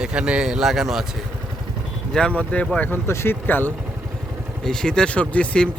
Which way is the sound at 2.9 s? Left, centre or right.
Left.